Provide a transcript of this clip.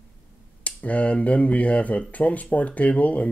And then we have a transport cable, and